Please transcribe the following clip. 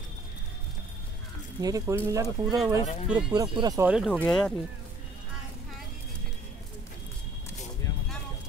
ये कुल मिला के पूरा वही पूरा पूरा पूरा सॉलिड हो गया यार ये।